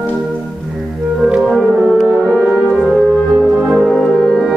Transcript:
(no speech)